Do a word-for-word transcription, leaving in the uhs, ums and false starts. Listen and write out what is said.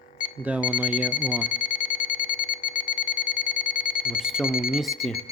Де вона є? О. Ось в цьому місці.